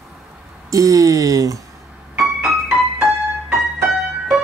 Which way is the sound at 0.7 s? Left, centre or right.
Right.